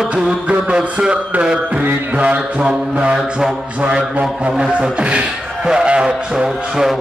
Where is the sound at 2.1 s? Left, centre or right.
Right.